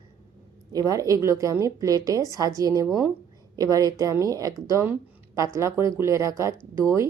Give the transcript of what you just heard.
এবার এগুলোকে আমি প্লেটে সাজিয়ে নেব। এবার এতে আমি একদম পাতলা করে গুলে রাখা দই।